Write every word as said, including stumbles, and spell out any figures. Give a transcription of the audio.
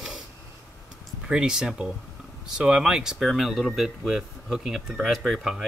Pretty simple. So I might experiment a little bit with hooking up the Raspberry Pi.